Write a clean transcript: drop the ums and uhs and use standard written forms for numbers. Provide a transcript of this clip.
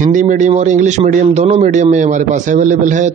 Hindi medium और English medium दोनों medium में हमारे पास अवेलेबल है।